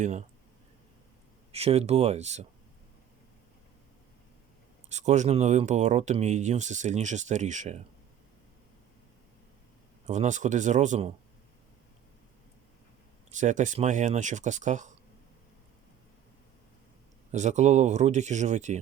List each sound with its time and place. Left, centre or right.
0.0 s speech: right
1.5 s speech: right
4.9 s speech: right
10.1 s speech: right
13.3 s speech: right
17.3 s speech: right